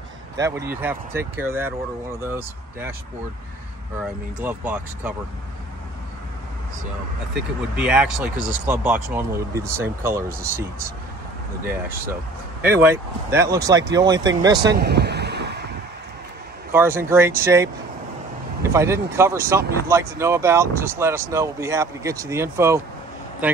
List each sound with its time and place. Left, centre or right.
0.4 s speech: centre
4.0 s speech: centre
7.7 s speech: centre
12.6 s speech: centre
14.7 s a sound: right
16.7 s speech: centre